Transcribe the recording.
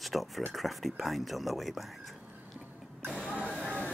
Stop for a crafty pint on the way back.